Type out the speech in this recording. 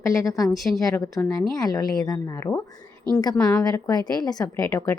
ఏదో ఫంక్షన్ జరుగుతుందని అలో లేదన్నారు. ఇంకా మా వరకు అయితే ఇలా సపరేట్ ఒకటి.